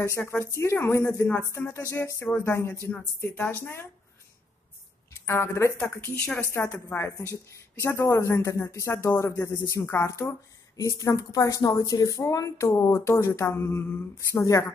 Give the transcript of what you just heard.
Вся квартира, мы на 12 этаже, всего здание 13-этажное. Давайте так, какие еще растраты бывают? Значит, 50 долларов за интернет, 50 долларов где-то за сим-карту. Если ты там покупаешь новый телефон, то тоже там, смотря.